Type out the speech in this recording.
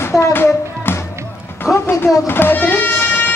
Представят групите от Петрич.